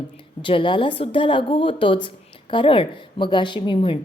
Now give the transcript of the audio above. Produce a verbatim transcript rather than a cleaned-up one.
जलाला सुद्धा लागू होतोच, कारण मगाशी मी म्हटलं.